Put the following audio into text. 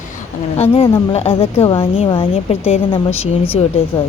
അങ്ങനെ നമ്മൾ അതൊക്കെ വാങ്ങിയപ്പോഴത്തേനും നമ്മൾ ക്ഷീണിച്ചു പോയിട്ട്.